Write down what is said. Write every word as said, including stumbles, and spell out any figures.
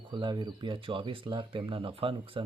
ખોલાવી રૂપિયા ચોવીસ લાખ તેમના નફા નુકસાન.